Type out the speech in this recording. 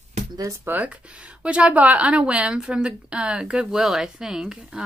This book, which I bought on a whim from the Goodwill, I think.